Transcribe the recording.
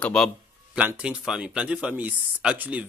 About plantain farming. Plantain farming is actually a